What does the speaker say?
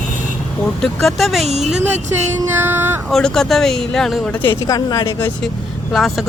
ഒടുക്കത്തെ വെയിലെന്ന് വെച്ച് കഴിഞ്ഞാൽ ഒടുക്കത്തെ വെയിലാണ്. ഇവിടെ ചേച്ചി കണ്ണാടിയൊക്കെ വെച്ച് ഗ്ലാസ്സൊക്കെ.